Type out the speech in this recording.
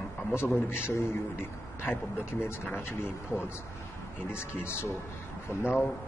I'm also going to be showing you the type of documents you can actually import in this case. So for now,